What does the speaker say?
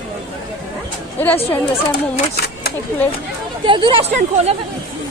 Restaurant वैसे मोमोज एक plate. जल्दी रेस्टोरेंट खोलो।